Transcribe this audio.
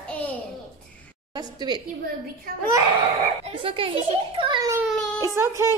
Let's do it. He will become. It's okay. It's okay. Calling me. It's okay.